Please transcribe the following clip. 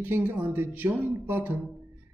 Clicking on the join button.